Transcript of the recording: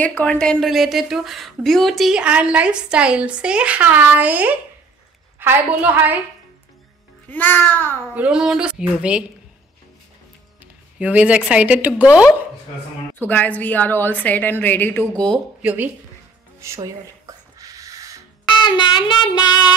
Content related to beauty and lifestyle. Say hi. Hi, bolo hi. No. You don't want to. Yuvi. Yuvi is excited to go. So guys, we are all set and ready to go. Yuvi, show your look. Na, na, na.